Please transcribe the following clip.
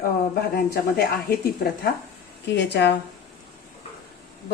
भागांच्या मध्ये आहे ती प्रथा की याच्या.